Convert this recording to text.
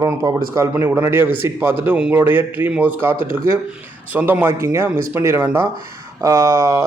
Properties கால் பண்ணி உடனடியாக visit பார்த்துட்டு உங்களுடைய ட்ரீம் ஹவுஸ் காத்துட்ருக்கு, சொந்தமாக்கிங்க. மிஸ் பண்ணிட வேண்டாம்.